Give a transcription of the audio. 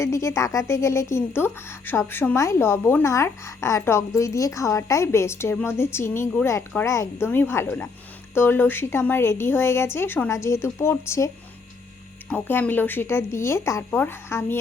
দিকে তাকাতে গেলে কিন্তু সবসময় লবণ আর টক দই দিয়ে খাওয়াটাই বেস্ট। এর মধ্যে চিনি গুড় অ্যাড করা একদমই ভালো না। তো লস্যিটা আমার রেডি হয়ে গেছে। সোনা যেহেতু পড়ছে, ওকে আমি লস্যিটা দিয়ে তারপর আমি।